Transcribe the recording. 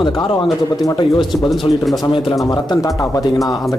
அந்த காரை வாங்குறதை பற்றி மட்டும் யோசிச்சு பதில் சொல்லிட்டு இருந்த சமயத்தில் நம்ம ரத்தன் டாட்டா பார்த்தீங்கன்னா அந்த